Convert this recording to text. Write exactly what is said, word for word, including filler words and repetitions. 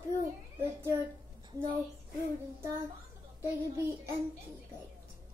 Food, but there's no food inside. They can be empty plate.